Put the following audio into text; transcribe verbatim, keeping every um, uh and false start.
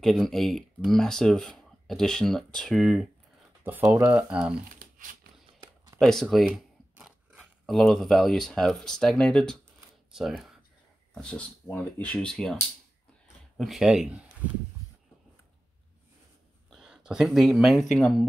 Getting a massive addition to the folder. Um, basically, a lot of the values have stagnated, so that's just one of the issues here. Okay. So I think the main thing I'm